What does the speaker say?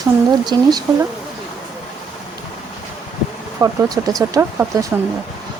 সুন্দর জিনিসগুলো, ফটো ছোট ছোট, কত সুন্দর।